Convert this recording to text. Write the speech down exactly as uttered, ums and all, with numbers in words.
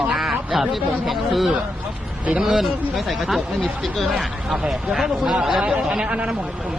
ตาและที่ผมเห็นคือ สีน้ำเงินไม่ใส่กระจกไม่มีสติ๊กเกอร์หน้า โอเค อันนั้นอันนั้นผมผม